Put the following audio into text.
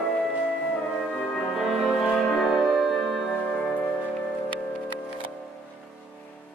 (no speech)